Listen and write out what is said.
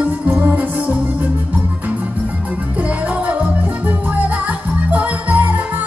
Corazón, no creo que pueda volver.